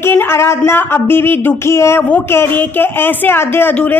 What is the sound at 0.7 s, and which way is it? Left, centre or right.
A woman's voice, left.